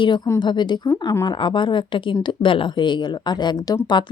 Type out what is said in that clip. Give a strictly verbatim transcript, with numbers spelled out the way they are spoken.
এরকমভাবে দেখুন আমার আবারও একটা কিন্তু বেলা হয়ে গেল। আর একদম পাতলা।